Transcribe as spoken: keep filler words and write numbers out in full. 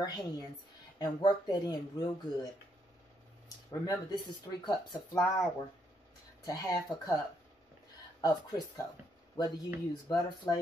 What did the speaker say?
Hands and work that in real good. Remember, this is three cups of flour to half a cup of Crisco. Whether you use butter flavor.